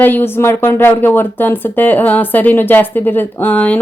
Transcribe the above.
Use ಮಾಡ್ಕೊಂಡ್ರೆ ಅವ್ರಿಗೆ worth ಅನಿಸುತ್ತೆ. ಸರಿನೂ ಜಾಸ್ತಿ ಏನು.